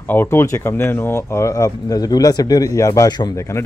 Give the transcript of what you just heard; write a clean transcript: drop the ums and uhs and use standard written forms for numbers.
او ټول چې کوم دی نو ذبیح الله صاحب ډېر یارباش هم دی که نه.